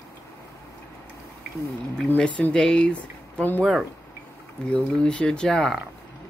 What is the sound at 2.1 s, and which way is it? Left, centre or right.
Speech, centre.